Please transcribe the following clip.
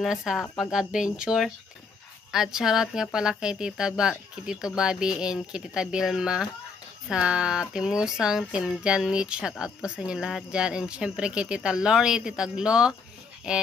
Na sa pag-adventure. At shoutout nga pala kay Tito Bobby and kay Tita Vilma sa Timusang, Team Jan Mitch. Shoutout po sa inyo lahat dyan. And syempre kay Tita Lori, Tita Glo,